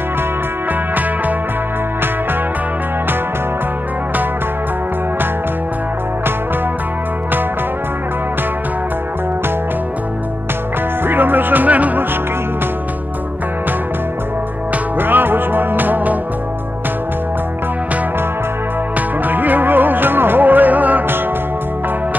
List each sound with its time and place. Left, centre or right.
11.1 s music: right
15.0 s music: right
18.9 s music: right